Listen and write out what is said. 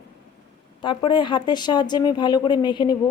তারপরে হাতের সাহায্যে আমি ভালো করে মেখে নেব।